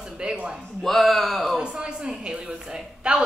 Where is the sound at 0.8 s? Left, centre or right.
Centre.